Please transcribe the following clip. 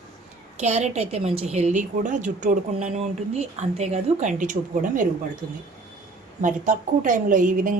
Carrot అయితే మంచి healthy కూడా, జుట్టు ఊడకుండానూ ఉంటుంది, అంతేకాదు కంటి చూపు కూడా మెరుగుపడుతుంది. మరి తక్కువ టైంలో ఈ విధంగా.